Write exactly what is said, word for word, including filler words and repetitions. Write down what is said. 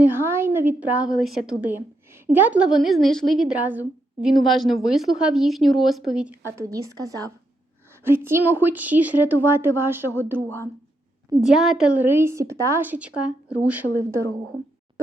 Негайно відправилися туди. Дятла вони знайшли відразу. Він уважно вислухав їхню розповідь, а тоді сказав: "Летімо хочіш рятувати вашого друга". Дятел, рись і пташечка рушили в дорогу.